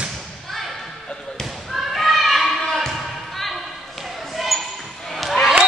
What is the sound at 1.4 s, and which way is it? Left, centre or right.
Thump, centre.